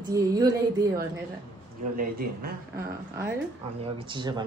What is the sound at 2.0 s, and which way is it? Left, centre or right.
Speech, right.